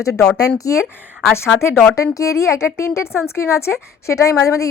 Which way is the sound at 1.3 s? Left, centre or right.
Left.